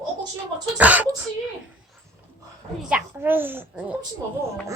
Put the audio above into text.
꼭꼭 씹어. 천천히 조금씩. 조금씩 먹어.